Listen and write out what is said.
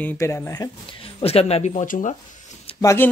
यहीं पे रहना है। उसके बाद मैं भी पहुंचूंगा। बाकी।